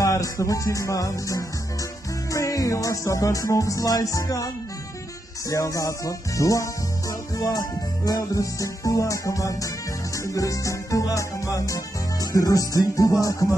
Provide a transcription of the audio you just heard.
Ārsta mučiņ man, mīlas akors mums lai skan. Jau nāc man tuvāk, vēl tuvāk, vēl drusciņ tuvāk man, drusciņ tuvāk man, drusciņ tuvāk man.